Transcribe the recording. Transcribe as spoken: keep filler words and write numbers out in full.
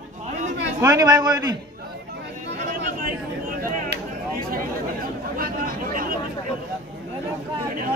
कोई नहीं भाई, कोई नहीं।